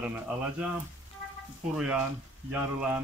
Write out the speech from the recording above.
Alacağım. Kuruyan, yarılan.